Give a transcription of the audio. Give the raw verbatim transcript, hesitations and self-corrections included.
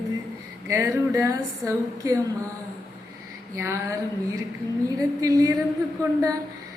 கருடா சௌக்கியமா? யாரும் இருக்கும் இடத்தில் இருந்து கொண்டால்.